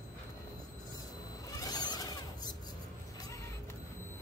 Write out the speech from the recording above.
(no speech)